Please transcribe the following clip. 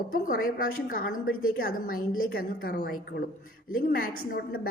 ഒപ്പം കുറേ പ്രാവശ്യം കാണുമ്പോഴത്തേക്ക് അത് മൈൻഡിലേക്ക് അങ്ങ് തറവായിക്കോളും. അല്ലെങ്കിൽ മാത്സ് നോട്ടിന്റെ.